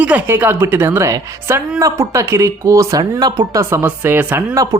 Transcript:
ಈಗ ಹೇಗಾಗ್ಬಿಟ್ಟಿದೆ ಅಂದ್ರೆ, ಸಣ್ಣ ಪುಟ್ಟ ಕಿರಿಕು, ಸಣ್ಣ ಪುಟ್ಟ ಸಮಸ್ಯೆ, ಸಣ್ಣ ಪುಟ್ಟ.